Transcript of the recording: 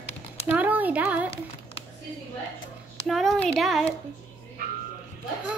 Not only that. Excuse me, what? Not only that. What?